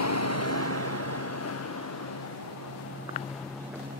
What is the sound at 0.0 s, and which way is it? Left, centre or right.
Vehicle, left.